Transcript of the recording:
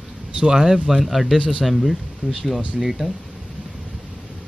So I have one a disassembled crystal oscillator.